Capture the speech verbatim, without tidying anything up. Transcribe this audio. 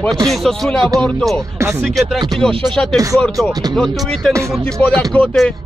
Guachín, sos un aborto, así que tranquilo, yo ya te corto. No tuviste ningún tipo de acote.